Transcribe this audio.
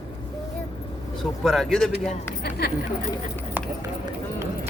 Super. Give the big hand.